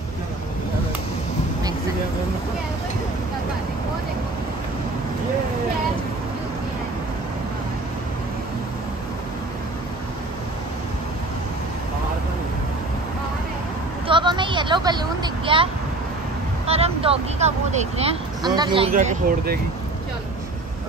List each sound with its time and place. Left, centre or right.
14.0 s vehicle: centre
16.6 s speech: centre
18.9 s speech: right